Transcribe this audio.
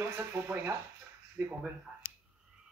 Uansett få poeng her. De kommer her.